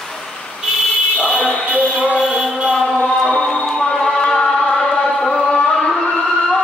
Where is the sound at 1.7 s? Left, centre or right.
Right.